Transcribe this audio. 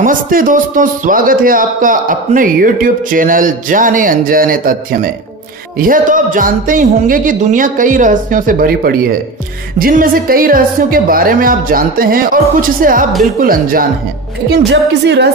नमस्ते दोस्तों, स्वागत है आपका अपने YouTube channel जाने अनजाने तथ्य में। यह तो आप जानते ही होंगे कि दुनिया कई रहस्यों से भरी पड़ी है, जिनमें से कई रहस्यों के बारे में आप जानते हैं और कुछ से आप बिल्कुल अनजान हैं। लेकिन जब किसी रहस्य